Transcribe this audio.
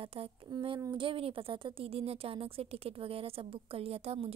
था। मुझे भी नहीं पता था, दीदी ने अचानक से टिकट वगैरह सब बुक कर लिया था। मुझे।